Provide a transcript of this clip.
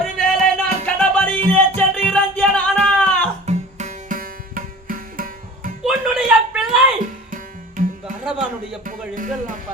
ஒருவேளை நான் கடபரியிலே சென்று இறந்தேன். ஆனா உன்னுடைய பிள்ளை உங்க அரவானுடைய புகழ் எங்கெல்லாம்.